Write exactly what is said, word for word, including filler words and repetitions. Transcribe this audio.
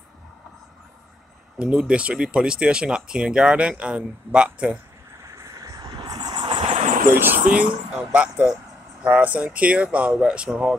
The new district police station at King Garden and back to Bridgefield and back to Harrison Cave and Richmond Hall.